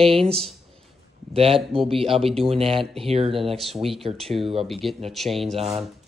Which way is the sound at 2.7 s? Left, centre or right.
Centre.